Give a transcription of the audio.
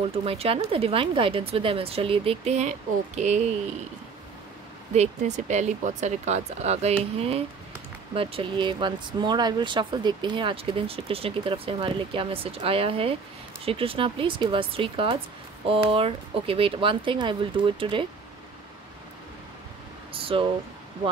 To my channel the Divine Guidance with MS। चलिए देखते हैं। ओके, देखने से पहले बहुत सारे कार्ड्स आ गए हैं, बट चलिए once more I will shuffle। देखते हैं आज के दिन श्री कृष्ण की तरफ से हमारे लिए क्या मैसेज आया है। Shri Krishna please give us 3 cards। और okay wait, one thing I will do it today. So